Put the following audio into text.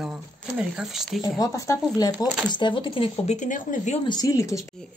Και μερικά φιστίκια. Εγώ από αυτά που βλέπω πιστεύω ότι την εκπομπή την έχουν δύο μεσήλικες.